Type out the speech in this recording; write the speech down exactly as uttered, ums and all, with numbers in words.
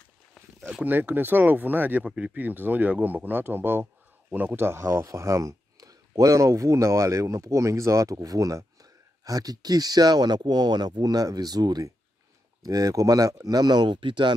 Kuna, kuna swala la uvunaji hapa pilipili, mtazamaji wa Gomba, kuna watu ambao unakuta hawafahamu. Kwa wale wanaovuna wale, unapokuwa umeingiza watu kuvuna, hakikisha wanakuwa wanavuna vizuri. E, kwa maana namna wanavyopita.